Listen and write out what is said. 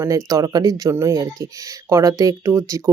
মানে তরকারির জন্যই আর কি। কড়াতে একটু।